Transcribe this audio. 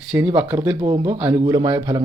ശനി വക്രത്തിൽ പോകുമ്പോൾ അനുകൂലമായ ഫലങ്ങൾ.